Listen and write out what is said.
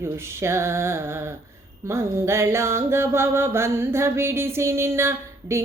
ಆಯುಷ್ಯ. ಮಂಗಳಾಂಗ ಭವ ಬಂಧ ಬಿಡಿಸಿ ನಿನ್ನ.